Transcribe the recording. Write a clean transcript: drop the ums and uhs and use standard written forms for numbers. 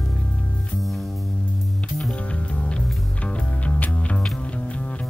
(no speech)